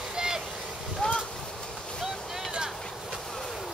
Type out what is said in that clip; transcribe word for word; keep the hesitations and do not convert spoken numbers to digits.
Said, what? Don't do that.